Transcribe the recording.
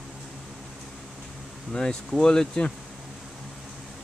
Nice quality.